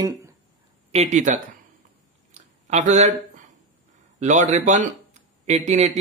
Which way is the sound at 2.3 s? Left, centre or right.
Right.